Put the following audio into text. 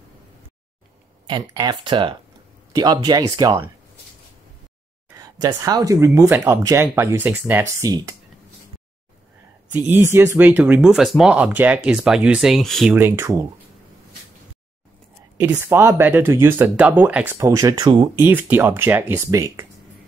And after, the object is gone. That's how to remove an object by using Snapseed. The easiest way to remove a small object is by using Healing Tool. It is far better to use the double exposure tool if the object is big.